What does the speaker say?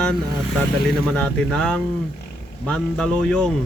At dadalhin naman natin ng Mandaluyong.